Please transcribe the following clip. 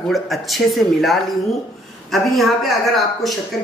गुड़ अच्छे से मिला ली हूँ। अभी यहाँ पे अगर आपको शक्कर।